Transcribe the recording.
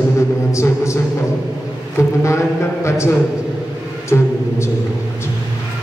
Ansou kesempwal, pwe kumwail kak patehng tohn mwomwohdiso rahnwet.